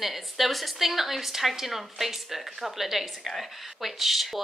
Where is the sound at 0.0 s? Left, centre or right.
Centre.